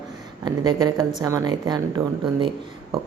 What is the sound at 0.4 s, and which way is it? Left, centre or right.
A woman's voice, centre.